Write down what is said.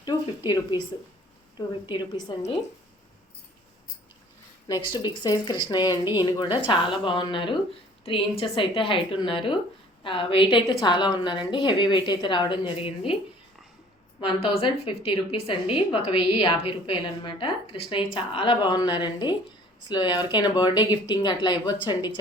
250 rupees, 250 rupees అండి. Next big size Krishnaiah అండి. ఈయన కూడా చాలా బాగున్నారు. 3 ఇంచెస్ అయితే హైట్ ఉన్నారు. వెయిట్ అయితే చాలా ఉన్నారండి. హెవీ వెయిట్ అయితే రావడం జరిగింది. 1050 రూపీస్ అండి. 1050 రూపాయలు అనమాట. కృష్ణయ్య చాలా బాగున్నారండి. అసలు ఎవరికైనా బర్త్డే గిఫ్టింగ్ అట్లా ఇవ్వచ్చండి.